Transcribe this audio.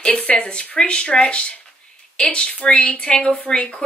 It says it's pre-stretched, itch-free, tangle-free,